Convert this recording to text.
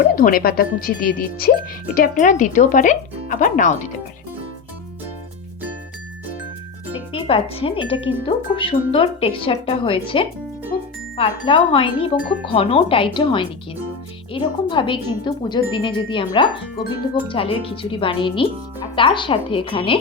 ধনে পাতা কুচি দিয়ে দিচ্ছি। এটা আপনারা দিতেও পারেন, আবার নাও দিতে পারেন। দেখতেই পাচ্ছেন এটা কিন্তু খুব সুন্দর টেক্সচারটা হয়েছে, খুব পাতলাও হয়নি এবং খুব ঘনও টাইটও হয়নি। কিন্তু এরকমভাবেই কিন্তু পুজোর দিনে যদি আমরা গোবিন্দভোগ চালের খিচুড়ি বানিয়ে নিই, আর তার সাথে এখানে